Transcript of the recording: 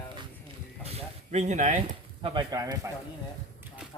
วิ่งที่ไหน ถ้าไปไกลไม่ไป แถวนี้แหละ